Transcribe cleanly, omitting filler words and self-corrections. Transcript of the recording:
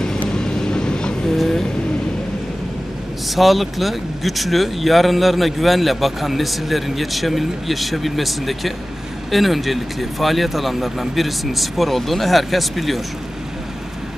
Sağlıklı, güçlü, yarınlarına güvenle bakan nesillerin yetişebilmesindeki en öncelikli faaliyet alanlarından birisinin spor olduğunu herkes biliyor.